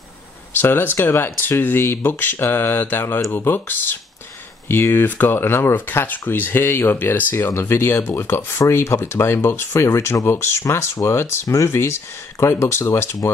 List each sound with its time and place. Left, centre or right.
0.6 s speech: left
7.5 s speech: left